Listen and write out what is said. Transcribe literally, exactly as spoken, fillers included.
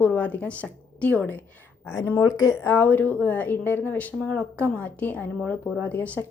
പൂർവാധികം ശക്തിയോടെ അനുമോൾക്ക് ആ ഒരു ഉണ്ടായിരുന്ന വിഷമങ്ങളൊക്കെ മാറ്റി അനുമോൾ പൂർവാധികം ശക്തി.